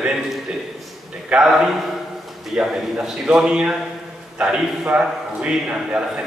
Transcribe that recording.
De Cádiz, vía Medina Sidonia, Tarifa, Ruinas de